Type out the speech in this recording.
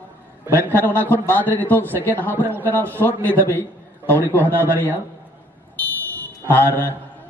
मेनखान ओना खन बाद रे नितो सेकेंड हाफ रे उनका शॉट नि धबी औरी को हटाव दाड़िया। और।